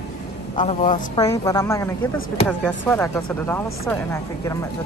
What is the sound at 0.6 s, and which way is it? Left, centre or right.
Speech, left.